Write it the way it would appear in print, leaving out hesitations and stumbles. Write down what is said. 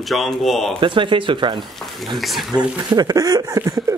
Zhongguo. That's my Facebook friend.